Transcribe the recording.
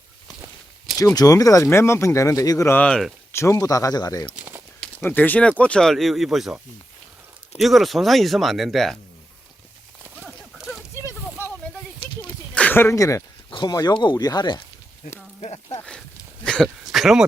지금 저 밑에 가지고 몇만 평 되는데 이거를 전부 다 가져가래요. 그럼 대신에 꽃을 이 보이소. 이거를 손상이 있으면 안 된대. 그럼 집에도 못 가고 맨날 지키고 있어야 돼. 그런 게네. 고마 요거 우리 하래. 그러면.